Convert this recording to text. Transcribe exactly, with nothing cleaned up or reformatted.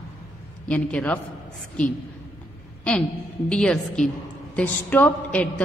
યાની કે rough skin and deer skin. They stopped at the